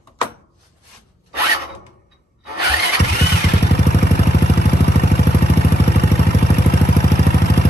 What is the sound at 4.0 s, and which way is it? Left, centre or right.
Vehicle, left.